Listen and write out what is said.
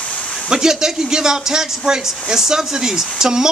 But yet they can give out tax breaks and subsidies to